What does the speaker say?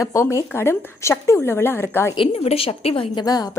எப்பவுமே கடும் சக்தி உள்ளவளா இருக்கா, என்னை விட சக்தி வாய்ந்தவ.